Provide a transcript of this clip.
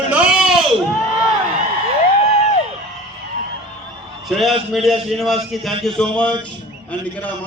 Shreyas media Srinivas కి thank you so much. And ఇక్కడ.